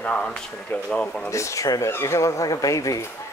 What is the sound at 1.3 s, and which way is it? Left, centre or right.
Speech, left.